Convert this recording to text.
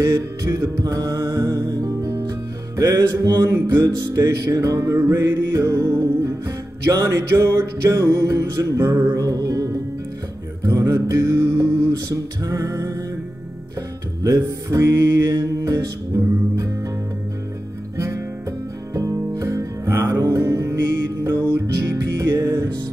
To the pines. There's one good station on the radio, Johnny George Jones and Merle. You're gonna do some time to live free in this world. I don't need no GPS.